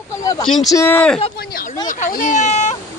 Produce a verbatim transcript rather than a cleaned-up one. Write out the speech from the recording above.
김치! 빨리 다 오세요.